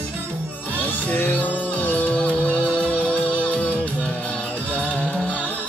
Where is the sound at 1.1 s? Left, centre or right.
Left.